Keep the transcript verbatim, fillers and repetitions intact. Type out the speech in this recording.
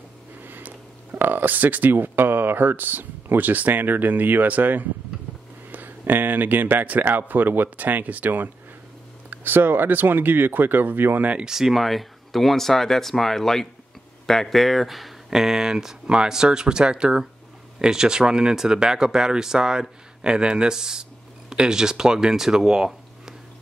Uh, sixty uh, hertz, which is standard in the U S A. And again, back to the output of what the tank is doing. So I just want to give you a quick overview on that. You can see my the one side, that's my light back there, and my surge protector is just running into the backup battery side, and then this is just plugged into the wall.